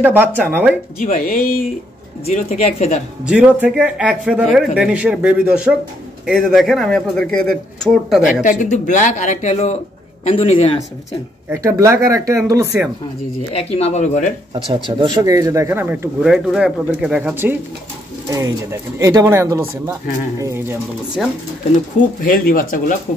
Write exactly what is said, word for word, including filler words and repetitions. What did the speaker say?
এটা বাচ্চা না ভাই? জি ভাই, এই জিরো থেকে এক ফেদার, জিরো থেকে এক ফেদারের ডেনিশের বেবি। দর্শক এই যে দেখেন, আমি আপনাদেরকে এদের ঠোঁটটা দেখাচ্ছি। একটা কিন্তু ব্ল্যাক আর একটা হলো ইন্দোনেশিয়ান আছে, বুঝছেন? একটা ব্ল্যাক আর একটা অ্যান্ডালুসিয়ান। হ্যাঁ জি জি, একই মা বাবার ঘরের। আচ্ছা আচ্ছা দর্শক এই যে দেখেন, আমি একটু ঘুরাই টুরাই আপনাদেরকে দেখাচ্ছি। এই যে দেখেন, এটা মানে অ্যান্ডালুসিয়ান না? হ্যাঁ, এই যে অ্যান্ডালুসিয়ান, কিন্তু খুব হেলদি বাচ্চাগুলো, খুব।